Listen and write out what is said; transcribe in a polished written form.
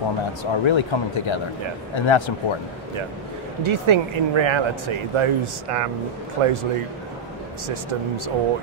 Formats are really coming together, and that's important. Yeah. Do you think in reality those closed loop systems or